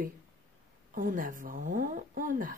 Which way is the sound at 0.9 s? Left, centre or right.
Right.